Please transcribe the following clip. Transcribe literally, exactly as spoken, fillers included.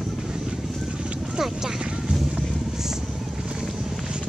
ណាចា។